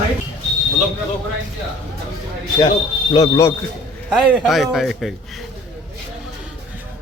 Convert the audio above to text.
Vlog, vlog. Hi. Hi, hi, hi.